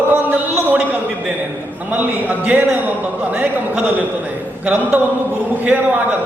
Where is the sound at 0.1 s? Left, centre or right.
Right.